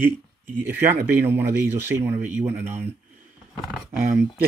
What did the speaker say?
If you hadn't been on one of these or seen one of it, you wouldn't have known.